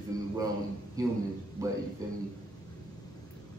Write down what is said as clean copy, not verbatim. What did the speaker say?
You feel me? We're only humans, but you feel me?